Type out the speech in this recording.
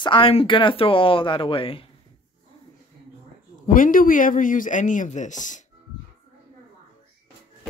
I'm gonna throw all of that away. When do we ever use any of this?